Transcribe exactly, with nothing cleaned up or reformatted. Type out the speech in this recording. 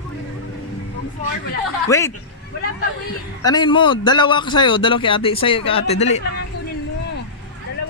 Kung four, wala na. Wait! Wala pa, wait. Anayin mo, dalawa ka sa'yo, dalawa kay ate, sa'yo kay ate, dali. Lang ang kunin mo. Dalawa.